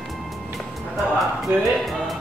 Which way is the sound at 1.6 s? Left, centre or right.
Centre.